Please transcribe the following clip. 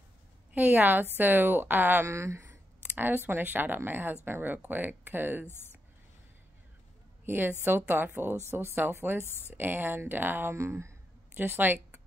Hey y'all, so I just want to shout out my husband real quick because he is so thoughtful, so selfless, and just like